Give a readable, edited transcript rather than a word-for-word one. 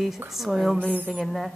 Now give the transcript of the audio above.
Soil moving in there.